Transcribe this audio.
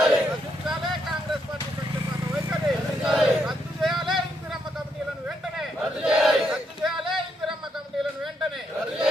నశించాలి కాంగ్రెస్ పార్టీ పక్షపాత వైఖరి. రద్దు చేయాలి ఇందిరమ్మ కమిటీలను వెంటనే. రద్దు చేయాలి ఇందిరమ్మ కమిటీలను వెంటనే.